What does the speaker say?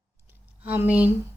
ആമേൻ.